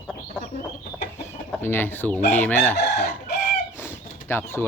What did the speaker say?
เป็นไงสูงดีไหมล่ะ จับสวย